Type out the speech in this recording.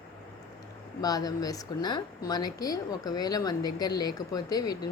బాదం వేసుకున్న. మనకి ఒకవేళ మన దగ్గర లేకపోతే వీటిని.